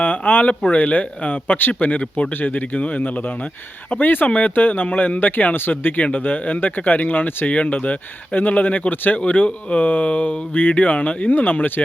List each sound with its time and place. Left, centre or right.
0.0 s a sound: left
0.7 s speech: left
1.9 s speech: left
2.3 s speech: left
2.7 s speech: left
4.3 s speech: left
5.5 s speech: left
6.1 s speech: left
7.4 s speech: left